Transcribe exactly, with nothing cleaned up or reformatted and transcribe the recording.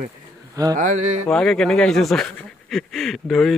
হা, খোৱাকে কেনেকে আহিছে চাওক ধৰি।